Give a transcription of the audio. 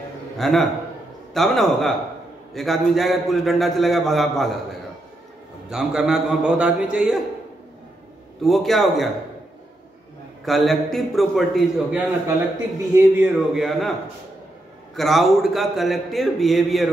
है ना, तब ना होगा। एक आदमी जाएगा, पुलिस डंडा चलेगा, भागा भागा देगा। अब जाम करना है तो वहाँ बहुत आदमी चाहिए, तो वो क्या हो गया? कलेक्टिव प्रॉपर्टीज हो गया ना, कलेक्टिव बिहेवियर हो गया ना, क्राउड का कलेक्टिव बिहेवियर।